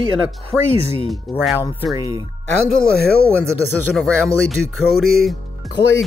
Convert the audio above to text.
In a crazy round 3. Angela Hill wins a decision over Emily Ducote. Clay